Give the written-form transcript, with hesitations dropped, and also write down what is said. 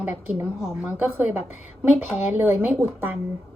แบบกลิ่นน้ำหอมมั้งก็เคยแบบไม่แพ้เลยไม่อุดตัน